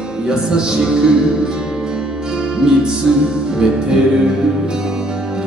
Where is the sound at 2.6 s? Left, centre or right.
Centre.